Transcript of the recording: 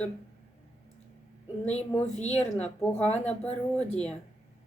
Неймовірна, погана пародія.